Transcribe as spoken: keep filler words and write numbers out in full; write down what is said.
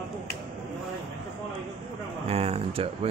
And uh,